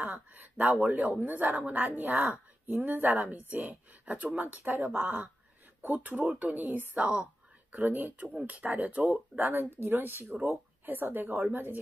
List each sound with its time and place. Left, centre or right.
0.0 s speech: right
9.5 s speech: right